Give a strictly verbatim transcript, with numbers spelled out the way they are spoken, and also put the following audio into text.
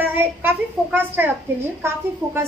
है, काफी फोकस्ड है आपके लिए, काफी फोकस।